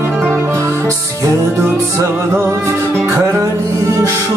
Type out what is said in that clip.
Съедутся вновь короли.